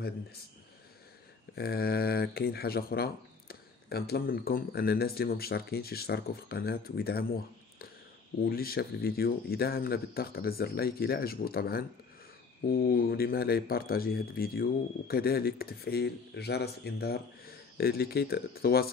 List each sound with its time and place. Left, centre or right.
1.5 s speech: left
8.4 s speech: left